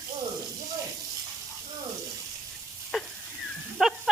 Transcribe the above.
เออยิ้มเลยเออ